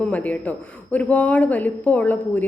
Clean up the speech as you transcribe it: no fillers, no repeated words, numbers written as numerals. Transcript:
മതി കേട്ടോ. ഒരുപാട് വലിപ്പമുള്ള പൂരി.